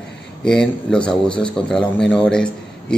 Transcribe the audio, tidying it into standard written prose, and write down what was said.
en los abusos contra los menores.